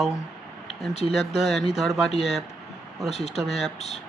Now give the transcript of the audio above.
And select the any third party app or system apps.